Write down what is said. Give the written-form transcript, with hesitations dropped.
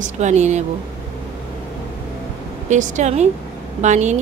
বানিয়ে নেব। পেস্টটা আমি বানিয়ে।